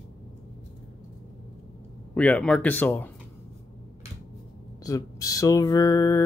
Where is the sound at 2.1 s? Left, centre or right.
Centre.